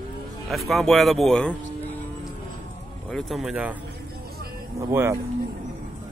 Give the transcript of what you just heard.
Vai ficar uma boiada boa, viu? Olha o tamanho da boiada.